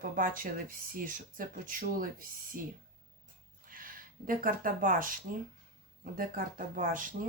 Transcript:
Побачили всі, щоб це почули всі. Де карта башні? Де карта башні?